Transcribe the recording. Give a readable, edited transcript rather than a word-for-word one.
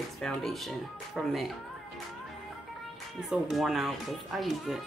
Foundation from MAC. It's so worn out because I use it.